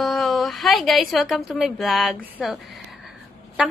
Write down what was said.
Hi guys! Welcome to my vlog. So,